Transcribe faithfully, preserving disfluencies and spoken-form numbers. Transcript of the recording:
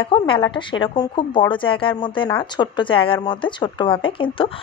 দেখো মেলাটা সেরকম খুব বড় জায়গার মধ্যে না, ছোট্ট জায়গার মধ্যে ছোট্টভাবে কিন্তু।